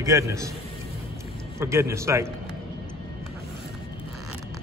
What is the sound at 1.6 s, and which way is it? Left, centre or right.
Speech, centre.